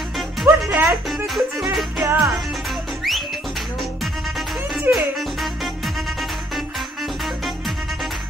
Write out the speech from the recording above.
वो हैट पे कुछ है क्या? पीछे।